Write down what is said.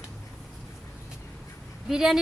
Biryani.